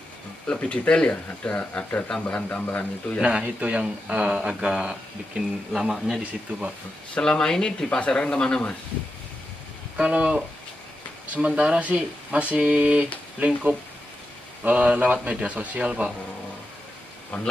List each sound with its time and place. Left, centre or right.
0.5 s speech: left
3.2 s speech: right
5.7 s speech: centre
7.2 s speech: centre
9.9 s speech: right
17.3 s speech: left